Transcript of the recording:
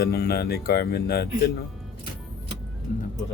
Ng Nanay Carmen natin, no? Napaka